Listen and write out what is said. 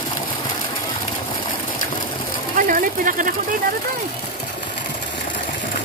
Ano, pinakadako din, ano tayo?